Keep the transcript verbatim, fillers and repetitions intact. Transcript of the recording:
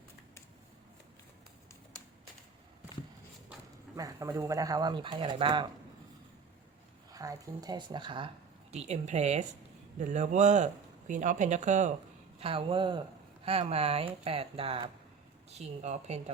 มาเรามาดูกันนะคะว่ามีไพ่อะไรบ้าง High Priestess นะคะ The Empress The Lover Queen of Pentacles Tower ห้าไม้ แปดดาบ King of Pentacles.